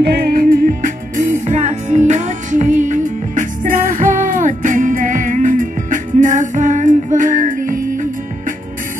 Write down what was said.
Den, избрах си очи, страхотен ден, навън вали.